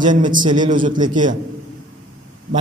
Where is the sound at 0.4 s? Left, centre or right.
Centre.